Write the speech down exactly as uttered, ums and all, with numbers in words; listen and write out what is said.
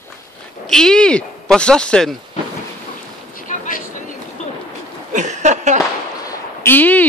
I, was ist das denn? I.